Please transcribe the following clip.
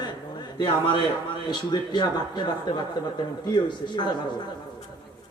তে আমারে এই সুদের টিহা বাড়তে বাড়তে বাড়তে বাড়তে এখন টিয়া হইছে 12.5 লাখ।